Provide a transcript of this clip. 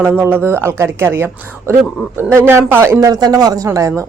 ആണെന്നുള്ളത് ആൾക്കാർക്ക് അറിയാം. ഞാൻ ഇന്നലെ തന്നെ പറഞ്ഞിട്ടുണ്ടായിരുന്നു.